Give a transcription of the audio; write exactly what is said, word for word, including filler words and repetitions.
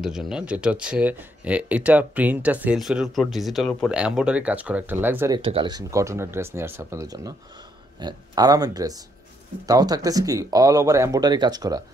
জন্য, যেটা হচ্ছে এটা প্রিন্টটা সেলফের উপর, ডিজিটালের উপর এমব্রয়ডারি কাজ করা একটা লাক্সারি একটা কালেকশন কটনের ড্রেস নিয়ে আসছে আপনাদের জন্য। আরামের ড্রেস, তাও থাকতেছে কি all over embroidery কাজ করা।